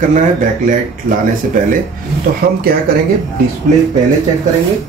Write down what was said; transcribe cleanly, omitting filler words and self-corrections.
करना है बैकलाइट लाने से पहले। तो हम क्या करेंगे, डिस्प्ले पहले चेक करेंगे।